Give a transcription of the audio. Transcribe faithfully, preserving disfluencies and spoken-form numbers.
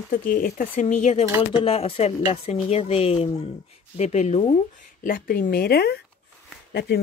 Que estas semillas de boldo, la, o sea, las semillas de, de pelú, las primeras, las primeras.